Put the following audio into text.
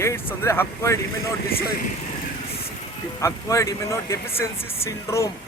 AIDS ಅಂದರೆ acquired immuno deficiency syndrome.